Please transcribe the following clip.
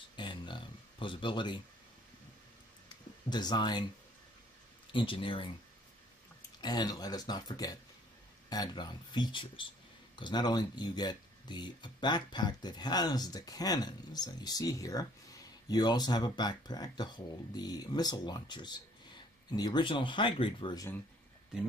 And posability, design, engineering, and let us not forget, added on features. Because not only do you get the backpack that has the cannons that you see here, you also have a backpack to hold the missile launchers. In the original high-grade version, the